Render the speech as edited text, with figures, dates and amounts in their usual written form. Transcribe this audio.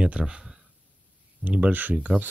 Небольшие капсулы.